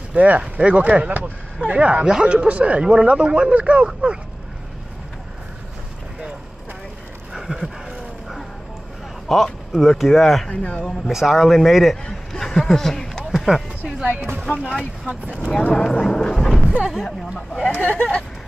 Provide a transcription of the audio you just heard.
There you go, okay. Yeah, 100%. You want another one? Let's go. Come on. Oh, looky there. I know. Oh my Miss Ireland made it. She was like, if you come now, you can't sit together. I was like, get me on that bus.